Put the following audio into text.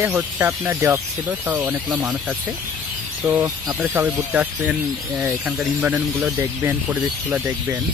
হচ্ছে আপনার day of ছিল, সব অনেকগুলো মানুষ আছে। তো আপনারা সবাই ঘুরতে আসবেন, এখানকার এনভায়রনমেন্টগুলো দেখবেন, পরিবেশগুলো দেখবেন।